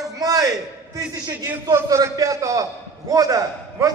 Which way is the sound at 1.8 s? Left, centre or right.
Right.